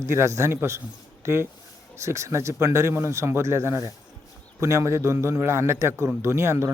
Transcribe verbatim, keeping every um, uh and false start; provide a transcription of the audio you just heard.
अगदी राजधानीपासून ते शिक्षणाची पंढरी म्हणून संबोधल्या जाणाऱ्या पुण्यामध्ये दोन दोन वेळा अन्नत्याग करून दोन्ही आंदोलन.